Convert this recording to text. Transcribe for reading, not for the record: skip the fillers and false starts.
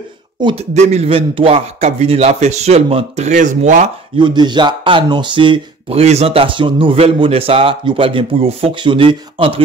Out 2023 k ap vini la fè sèlman 13 mwa, yo deja anonse prezantasyon nouvèl monè sa a, yo pral gen pou yo fonksyone antre.